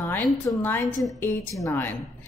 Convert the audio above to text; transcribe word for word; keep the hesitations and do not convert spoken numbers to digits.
To nineteen eighty-nine.